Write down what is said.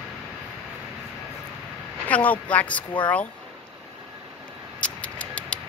Hello, black squirrel.